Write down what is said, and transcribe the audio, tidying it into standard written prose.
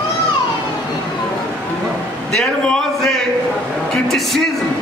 There was a criticism.